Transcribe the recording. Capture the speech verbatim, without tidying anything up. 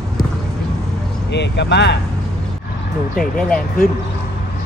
เอกลับมา หนูเตะได้แรงขึ้น